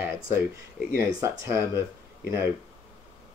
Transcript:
So, you know, it's that term of, you know,